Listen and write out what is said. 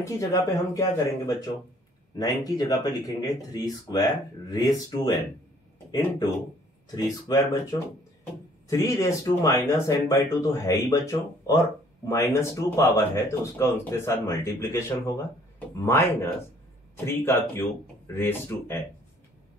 की जगह पे हम क्या करेंगे बच्चों, 9 की जगह पे लिखेंगे 3 square raise to n into 3 square बच्चों। 3 raise to minus n by 2 तो है ही बच्चों, और -2 पावर है तो उसका उसके साथ मल्टीप्लीकेशन होगा, माइनस 3 का cube raise to N.